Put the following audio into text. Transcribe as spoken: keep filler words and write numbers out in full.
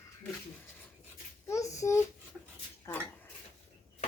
বেশি।